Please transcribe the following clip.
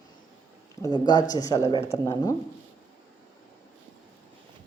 అది గాజు సీసాలో పెడుతున్నాను.